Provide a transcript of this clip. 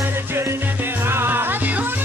(no speech)